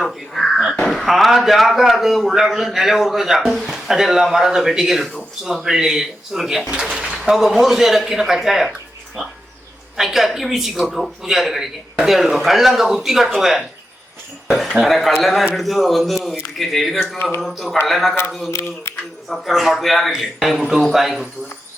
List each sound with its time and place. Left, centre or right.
0.0 s a sound: centre
0.9 s speech: centre
3.8 s speech: centre
10.0 s speech: centre
18.5 s speech: left
19.3 s speech: centre